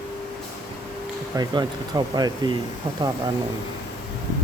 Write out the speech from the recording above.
ต่อไปก็จะเข้าไปที่พระธาตุอานนท์